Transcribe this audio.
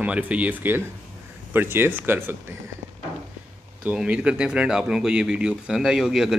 हमारे से ये स्केल परचेज़ कर सकते हैं। तो उम्मीद करते हैं फ्रेंड आप लोगों को ये वीडियो पसंद आई होगी। अगर